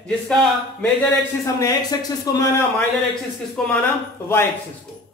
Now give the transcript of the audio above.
जिसका major axis हमने x axis को माना, माइनर एक्सिस किसको माना, वाई एक्सिस को।